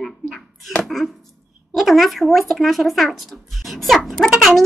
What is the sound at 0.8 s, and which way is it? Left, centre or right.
Chopping, centre.